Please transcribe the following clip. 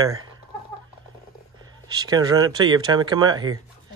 She comes running up to you every time you come out here.